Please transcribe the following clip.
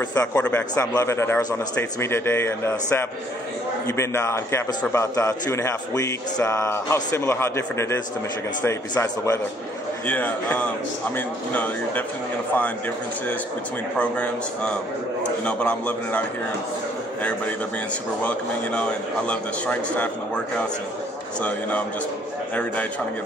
With quarterback Sam Leavitt at Arizona State's Media Day. And Sam, you've been on campus for about 2.5 weeks. How similar, how different it is to Michigan State besides the weather? Yeah, I mean, you know, you're definitely going to find differences between programs, you know, but I'm loving it out here, and everybody, they're being super welcoming, you know, and I love the strength staff and the workouts, and so, you know, I'm just every day trying to get